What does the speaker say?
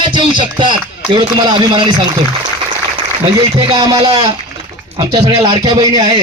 येऊ शकतात, एवढं तुम्हाला अभिमानाने सांगतो. म्हणजे इथे का आम्हाला आमच्या सगळ्या लाडक्या बहिणी आहेत.